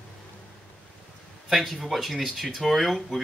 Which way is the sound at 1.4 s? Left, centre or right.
Centre.